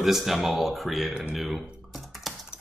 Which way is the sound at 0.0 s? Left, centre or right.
Centre.